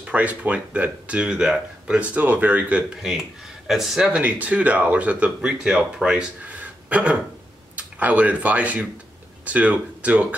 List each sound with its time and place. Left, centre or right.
0.1 s speech: right
2.9 s speech: centre
4.2 s speech: centre